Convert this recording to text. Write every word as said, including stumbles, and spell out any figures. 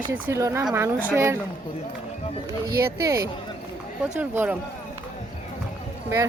ছিল না, মানুষের ইয়েতে প্রচুর গরম। বের।